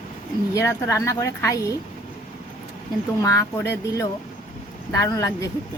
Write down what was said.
নিজেরা তো রান্না করে খাই, কিন্তু মা করে দিল, দারুণ লাগছে খেতে।